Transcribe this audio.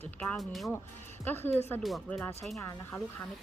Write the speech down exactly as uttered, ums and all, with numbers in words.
จุดเก้า นิ้ว ก็คือสะดวกเวลาใช้งานนะคะ ลูกค้าไม่